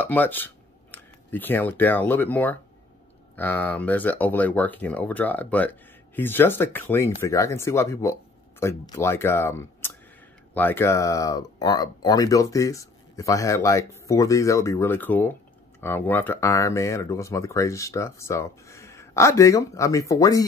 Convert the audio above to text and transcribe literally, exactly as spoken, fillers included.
Much. You can look down a little bit more. Um, there's that overlay working in overdrive, but he's just a clean figure. I can see why people like, like, um, like, uh, army built these. If I had like four of these, that would be really cool. Um, going after Iron Man or doing some other crazy stuff. So I dig him. I mean, for what he